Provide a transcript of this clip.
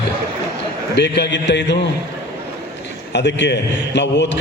ಬೇಕಾಗಿತ್ತ ಇದು? ಅದಕ್ಕೆ ನಾವು ಓದ್.